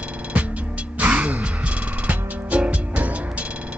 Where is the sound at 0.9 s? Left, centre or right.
Right.